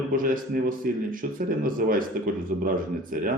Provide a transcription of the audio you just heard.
Божественний Василій, що царем називається також зображення царя.